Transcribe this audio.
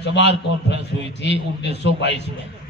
चमार कॉन्फ्रेंस हुई थी 1922 में।